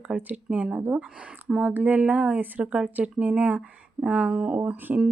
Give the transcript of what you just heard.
ಕಾಳು ಚಟ್ನಿ ಅನ್ನೋದು. ಮೊದಲೆಲ್ಲ ಹೆಸ್ರು ಕಾಳು ಚಟ್ನಿನೇ.